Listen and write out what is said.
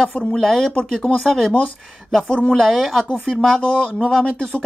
Fórmula E, porque como sabemos, la Fórmula E ha confirmado nuevamente su